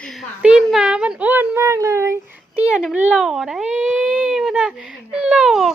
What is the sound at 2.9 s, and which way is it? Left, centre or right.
Speech, right.